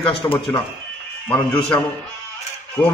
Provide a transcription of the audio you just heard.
కష్టం వచ్చినా మనం చూసాము.